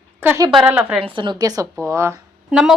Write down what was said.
ಕಹಿ ಬರಲ್ಲ ಫ್ರೆಂಡ್ಸ್ ನುಗ್ಗೆ ಸೊಪ್ಪು. ನಮ್ಮ.